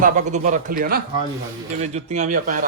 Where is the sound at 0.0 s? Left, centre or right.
Right.